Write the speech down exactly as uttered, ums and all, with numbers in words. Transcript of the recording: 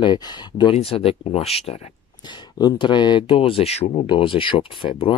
Dorință de cunoaștere. Între douăzeci și unu și douăzeci și opt februarie.